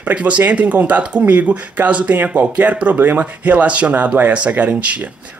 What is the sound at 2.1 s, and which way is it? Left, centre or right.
Speech, right.